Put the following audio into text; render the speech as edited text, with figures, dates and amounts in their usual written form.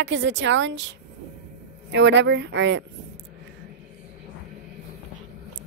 Is a challenge or whatever. Alright.